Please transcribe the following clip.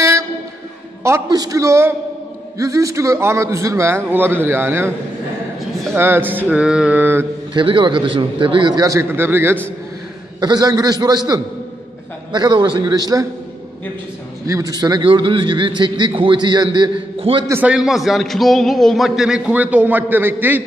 60 kilo, 103 kilo. Ahmet üzülme, olabilir yani. Evet, tebrik et arkadaşım. Tebrik et, gerçekten tebrik et. Efe, sen güreşle uğraştın. Efendim? Ne kadar uğraştın güreşle? 1,5 sene. 1,5 sene, gördüğünüz gibi teknik kuvveti yendi. Kuvvetli sayılmaz yani, kilolu olmak demek kuvvetli olmak demek değil.